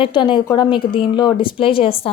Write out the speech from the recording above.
అనేది కూడా మీకు దీనిలో డిస్ప్లే చేస్తాను.